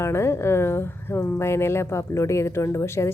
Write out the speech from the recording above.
വയനയില അപ്പോൾ അപ്ലോഡ് ചെയ്തിട്ടുണ്ട്. പക്ഷേ അത്